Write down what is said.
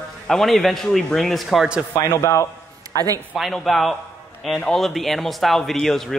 I want to eventually bring this car to Final Bout. I think Final Bout and all of the animal style videos really